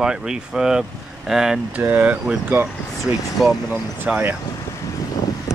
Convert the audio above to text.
Light refurb, and we've got 3 to 4 mil on the tyre.